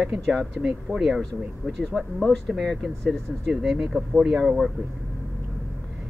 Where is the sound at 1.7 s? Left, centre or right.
Centre.